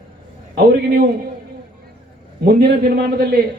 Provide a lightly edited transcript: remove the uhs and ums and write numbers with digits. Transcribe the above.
ಅವರಿಗೆ ನೀವು ಮುಂದಿನ ದಿನಮಾನದಲ್ಲಿ.